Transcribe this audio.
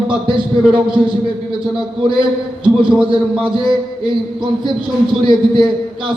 বা দেশপ্রেমের অংশ হিসেবে বিবেচনা করে যুব সমাজের মাঝে এই কনসেপশন ছড়িয়ে দিতে কাজ।